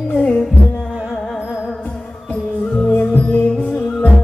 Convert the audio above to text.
เปล่า เพียงยิ้มมา